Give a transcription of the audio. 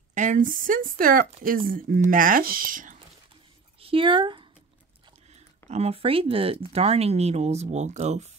And since there is mesh here, I'm afraid the darning needles will go